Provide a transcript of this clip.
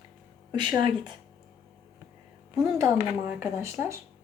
Işığa git. Bunun da anlamı arkadaşlar.